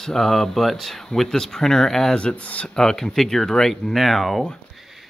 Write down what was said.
But with this printer as it's configured right now,